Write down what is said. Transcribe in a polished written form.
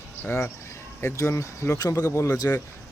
একজন লোক সম্পর্কে বললো যে।